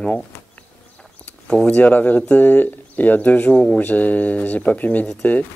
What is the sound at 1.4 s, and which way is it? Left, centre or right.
Speech, centre.